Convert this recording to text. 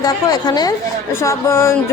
দেখো এখানে সব।